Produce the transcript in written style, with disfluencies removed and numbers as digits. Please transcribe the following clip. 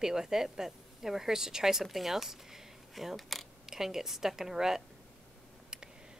With it, but it never hurts to try something else. You know, kind of get stuck in a rut.